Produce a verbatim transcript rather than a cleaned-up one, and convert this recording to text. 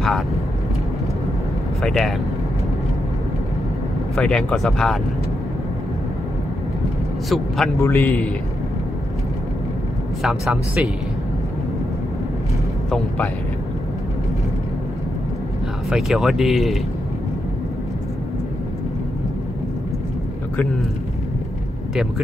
พาน ไฟแดง ไฟแดงก่อนสะพาน สุพรรณบุรี สามสามสี่ ตรงไปเนี่ย ไฟเขียวพอดี ขึ้น เตรียมขึ้น